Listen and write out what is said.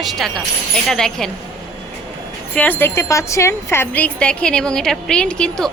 টাকা। এটা দেখেন ফিয়ার্স, দেখতে পাচ্ছেন ফ্যাব্রিক্স দেখেন, এবং এটা প্রিন্ট কিন্তু।